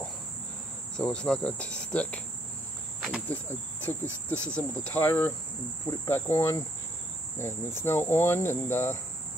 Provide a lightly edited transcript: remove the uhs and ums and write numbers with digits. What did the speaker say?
So it's not going to stick. I took this, disassembled the tire and put it back on, and it's now on, and